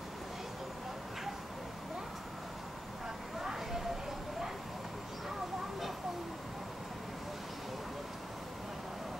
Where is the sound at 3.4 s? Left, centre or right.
Centre.